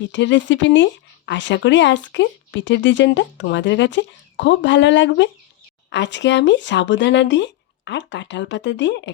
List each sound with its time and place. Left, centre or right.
0.1 s speech: left